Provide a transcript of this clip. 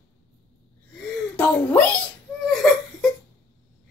The Wii?